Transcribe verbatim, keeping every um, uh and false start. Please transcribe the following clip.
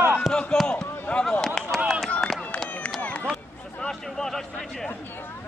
Wysoko! Brawo! szesnaście, uważać, krycie!